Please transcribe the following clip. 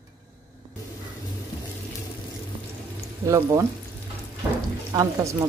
লবণ আন্দাজ মতো।